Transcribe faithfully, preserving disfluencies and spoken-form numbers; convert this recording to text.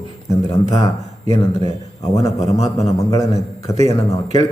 ಅಂದರೆ ಅಂಥ ಏನಂದರೆ ಅವನ ಪರಮಾತ್ಮನ ಮಂಗಳನ ಕಥೆಯನ್ನು ನಾವು ಕೇಳ್ಕೊ.